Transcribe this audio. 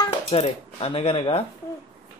సరే, అనగనగా.